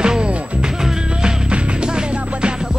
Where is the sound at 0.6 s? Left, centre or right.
Centre.